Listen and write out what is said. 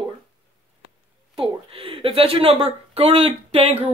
4. 4. If that's your number, go to the bank or